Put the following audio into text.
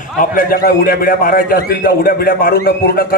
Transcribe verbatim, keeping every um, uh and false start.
आपल्या ज्या काही उड्या बिड्या मारायच्या असतील त्या उड्या बिड्या मारून पूर्ण.